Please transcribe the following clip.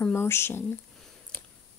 Promotion.